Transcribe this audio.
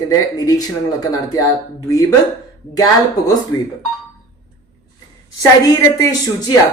നിരീക്ഷണങ്ങളൊക്കെ നടത്തിയ ആ ദ്വീപ് ഗാലപ്പഗോസ് ദ്വീപ്. ശരീരത്തെ ശുചിയാക്കുന്ന